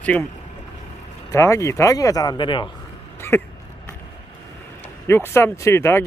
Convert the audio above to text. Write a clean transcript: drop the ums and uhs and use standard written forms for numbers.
지금 더하기가 잘 안 되네요. 637 더하기.